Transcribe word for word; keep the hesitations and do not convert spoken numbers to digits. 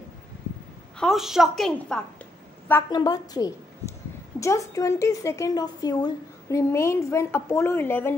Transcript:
How shocking fact. Fact number three. Just twenty seconds of fuel remained when Apollo eleven.